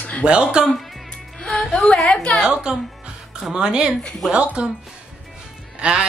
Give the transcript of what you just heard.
Welcome. Welcome. Welcome. Come on in. Welcome.